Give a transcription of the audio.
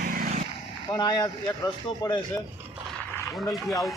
પણ અહીંયા એક રસ્તો પડે છે ગોંડલથી આવતો.